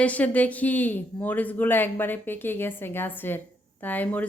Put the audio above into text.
এসে দেখি মরিচগুলো একবারে পেকে গেছে গাছের, তাই মরিচ।